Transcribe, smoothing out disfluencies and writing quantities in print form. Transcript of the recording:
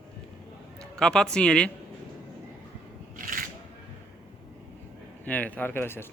Kapat sinyali. Evet arkadaşlar.